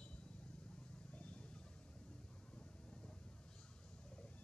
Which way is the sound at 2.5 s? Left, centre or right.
Centre.